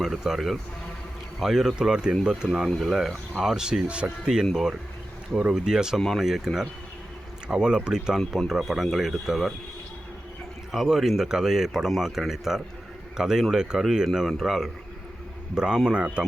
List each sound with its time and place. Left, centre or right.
0.0 s speech: centre
5.5 s speech: centre
10.7 s a man's voice: centre